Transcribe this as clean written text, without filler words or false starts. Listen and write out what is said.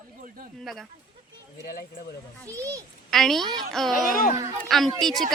बघा. आणि आमटी. चिकन.